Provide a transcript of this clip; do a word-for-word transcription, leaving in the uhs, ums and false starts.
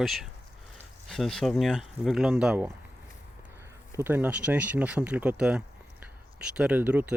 Sensownie wyglądało. Tutaj na szczęście no są tylko te cztery druty.